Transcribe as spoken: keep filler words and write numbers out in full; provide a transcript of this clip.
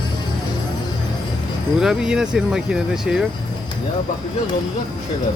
Uğur abi, yine senin makinede şey yok. Ya bakacağız, olacak bir şeyler.